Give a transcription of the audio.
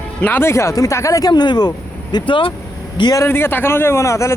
না দেখা তুমি তাকালে কেমন হইব দীপ্ত? গিয়ারের দিকে তাকানো যাইব না তাহলে।